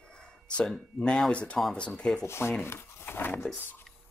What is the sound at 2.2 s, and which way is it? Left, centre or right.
Speech, left.